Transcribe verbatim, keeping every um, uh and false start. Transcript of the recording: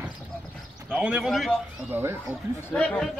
Bah, on est rendu. Ah bah ouais, en plus.